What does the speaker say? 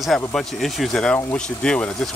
Have a bunch of issues that I don't wish to deal with. I just